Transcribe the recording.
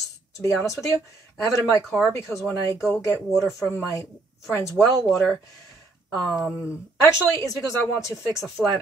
To be honest with you, I have it in my car because when I go get water from my friend's well water, actually it's because I want to fix a flat.